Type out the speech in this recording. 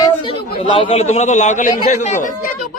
লাল কালি, তোমরা তো লাল কালি মিশাইছো তো।